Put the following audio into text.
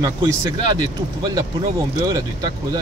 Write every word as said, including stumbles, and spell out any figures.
Koji se grade tu, valjda po Novom Beogradu i tako dalje.